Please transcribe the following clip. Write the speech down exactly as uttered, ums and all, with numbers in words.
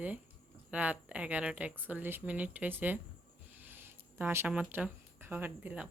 রাত এগারোটা একচল্লিশ মিনিট হয়েছে, তো আসা মাত্র খাবার দিলাম।